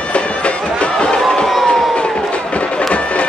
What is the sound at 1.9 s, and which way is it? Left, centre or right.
Run, left.